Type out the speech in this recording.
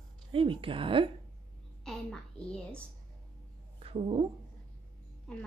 There we go. And my ears. Cool. And